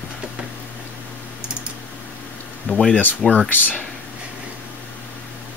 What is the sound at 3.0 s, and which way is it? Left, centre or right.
Speech, left.